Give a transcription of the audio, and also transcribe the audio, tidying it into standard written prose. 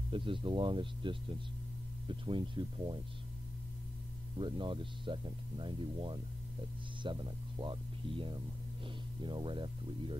This is the longest distance between 2 points. Written August 2nd, 91, at 7 o'clock p.m. You know, right after we eat our